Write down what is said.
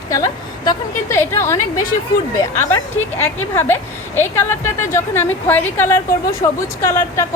Colour, তখন কিন্তু এটা অনেক বেশি ফুটবে। আবার ঠিক একইভাবে এই কালারটাতে যখন আমি খয়েরি কালার করব, সবুজ কালারটা